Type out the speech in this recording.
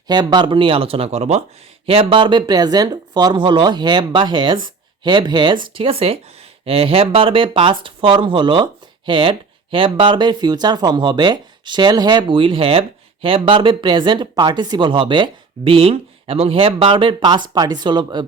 Have verb নিয়ে আলোচনা করব। হ্যাভ ভার্বের প্রেজেন্ট ফর্ম হলো হ্যাভ বা has, have has, ঠিক আছে? হ্যাভ ভার্বের পাস্ট ফর্ম হলো হ্যাড। Have ভার্বের ফিউচার ফর্ম হবে shall have, will have. Have ভার্বের প্রেজেন্ট পার্টিসিপল হবে বিং এবং হ্যাভ ভার্বের পাস্ট পার্টিসিপল।